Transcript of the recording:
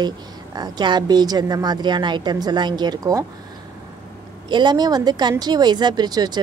Cabbage அந்த மாதிரியான items எல்லாம் இங்கே இருக்கும். எல்லாமே வந்து கண்ட்ரி வைஸாக பிரித்து வச்சு.